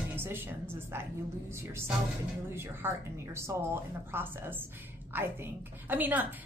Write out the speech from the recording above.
Musicians is that you lose yourself and you lose your heart and your soul in the process, I think. I mean, not